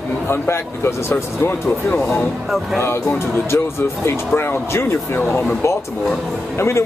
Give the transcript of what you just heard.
Unpack because this hearse is going to a funeral home, Okay. Going to the Joseph H. Brown Jr. Funeral Home in Baltimore, and we didn't